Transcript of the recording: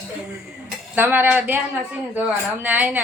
તમારે હવે દેહનો સિંહ જોવાનો, અમને આઈને.